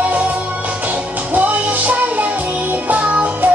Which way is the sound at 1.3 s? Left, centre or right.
Right.